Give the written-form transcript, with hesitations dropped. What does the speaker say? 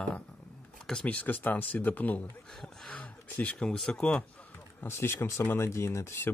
Космической станции допнул слишком высоко, слишком самонадеянно это все.